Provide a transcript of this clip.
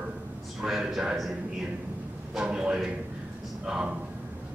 Strategizing and formulating.